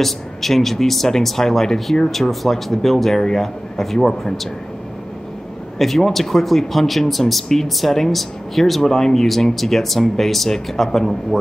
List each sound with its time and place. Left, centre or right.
0.0 s speech: centre
5.8 s speech: centre